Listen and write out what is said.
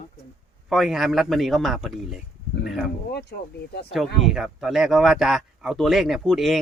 พ่อเฮฮารัตมณีก็มาพอดีเลยนะครับ โอ้โชคดีตัว โชคดีครับ ตอนแรกก็ว่าจะเอาตัวเลขเนี่ยพูดเอง